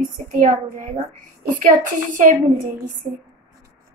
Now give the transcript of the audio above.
इससे तैयार हो जाएगा। इसके अच्छी सी शेप मिल जाएगी इससे।